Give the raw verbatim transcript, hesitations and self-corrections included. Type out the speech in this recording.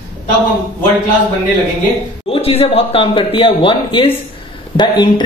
तब हम world class बनने लगेंगे। दो चीजें बहुत काम करती है। One is the.